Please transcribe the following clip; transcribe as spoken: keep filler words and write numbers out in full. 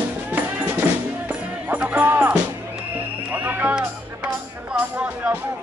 En tout cas, en tout cas, c'est pas, c'est pas à moi, c'est à vous.